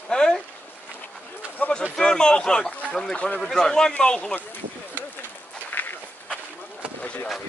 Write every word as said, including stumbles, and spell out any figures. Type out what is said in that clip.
Hé? Ga maar zo ver mogelijk. En zo lang mogelijk.